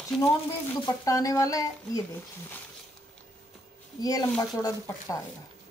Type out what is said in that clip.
Chinon base दुपट्टा आने वाला है। ये देखिए, ये लंबा चौड़ा दुपट्टा आएगा।